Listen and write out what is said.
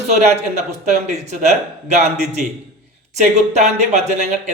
സ്വരാജ് എന്ന പുസ്തകം രചിച്ചത് ഗാന്ധിജി. ചെകുത്താന്റെ വചനങ്ങൾ.